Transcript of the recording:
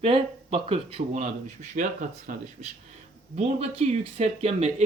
Ve bakır çubuğuna dönüşmüş veya katısına düşmüş. Buradaki yükseltgenme.